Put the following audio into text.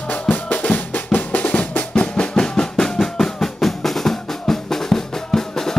(no speech)